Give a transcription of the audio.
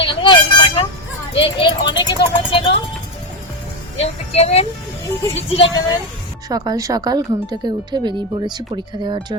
অনেকে তোমরা চেনো, সকাল সকাল ঘুম থেকে উঠে বেরিয়ে পড়েছি পরীক্ষা দেওয়ার জন্য।